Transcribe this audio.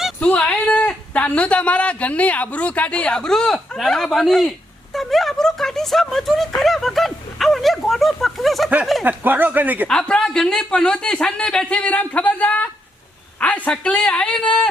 તું આય ને તારનું તમારા ઘરની આબરૂ કાઢી, આબરૂ લાલાબાની. તમે આબરૂ કાઢી છે મજૂરી કર્યા વગર. આવો ને ગોડો પકવ્યો છે તમે. ગોડો કને કે? આપણા ઘરની પનોતી શાનને બેઠી વિરામ, ખબર છે? આ સકલી આઈ ને.